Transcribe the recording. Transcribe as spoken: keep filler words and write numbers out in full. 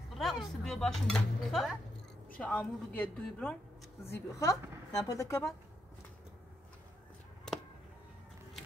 را اصبیو باشم بودی خب؟ شو آمو بگه دوی برون زیبی خب؟ نپاده کبا.